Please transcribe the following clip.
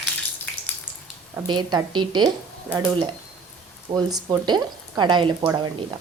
அப்படியே தட்டிட்டு நடுவில் ஹோல்ஸ் போட்டு கடாயில் போட வேண்டியதான்.